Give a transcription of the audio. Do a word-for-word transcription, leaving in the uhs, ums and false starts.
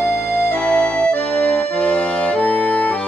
(no speech)